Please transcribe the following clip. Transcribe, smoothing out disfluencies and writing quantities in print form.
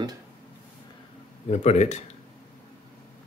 I'm going to put it.